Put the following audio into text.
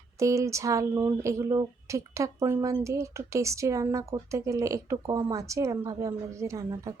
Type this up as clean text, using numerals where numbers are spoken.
তেল, ঝাল, নুন এগুলো ঠিকঠাক পরিমাণ দিয়ে একটু টেস্টি রান্না করতে গেলে একটু কম আছে, এরমভাবে আমরা যদি রান্নাটা।